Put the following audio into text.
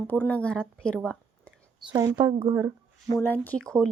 संपूर्ण घरात फिरवा. स्वयंपाकघर, मुलांची खोली.